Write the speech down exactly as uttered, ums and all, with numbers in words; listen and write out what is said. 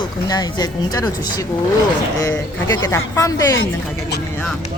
그냥 이제 공짜로 주시고, 예, 가격에 다 포함되어 있는 가격이네요.